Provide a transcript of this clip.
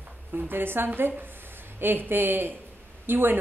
Muy interesante. Y bueno,